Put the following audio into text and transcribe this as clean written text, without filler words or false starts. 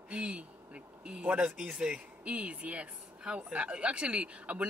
E, like E. What does E say? E is yes. How actually Abu.